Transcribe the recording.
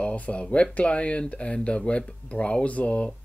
Of a web client and a web browser.